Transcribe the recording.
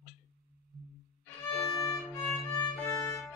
(no speech)